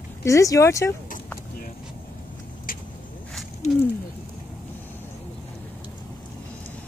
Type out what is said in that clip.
Is this yours too? Yeah.